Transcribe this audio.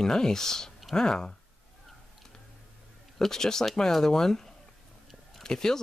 Nice. Wow. Looks just like my other one. It feels